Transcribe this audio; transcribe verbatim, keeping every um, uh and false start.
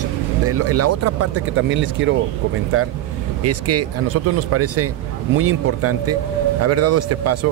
De la otra parte que también les quiero comentar es que a nosotros nos parece muy importante haber dado este paso.